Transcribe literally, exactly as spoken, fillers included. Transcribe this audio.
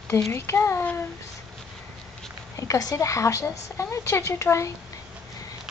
There he goes. He goes see the houses and the choo-choo train.